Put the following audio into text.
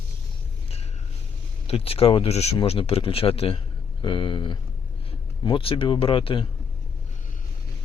Тут цікаво дуже, що можна переключати mode собі вибирати.